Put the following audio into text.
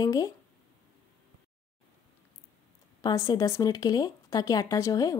देंगे 5 से 10 मिनट के लिए, ताकि आटा जो है।